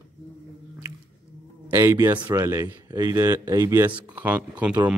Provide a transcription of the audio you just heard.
ABS relay, either ABS control.